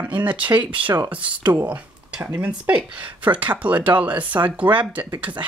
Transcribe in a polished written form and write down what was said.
In the cheap store, can't even speak, for a couple of dollars. So I grabbed it because I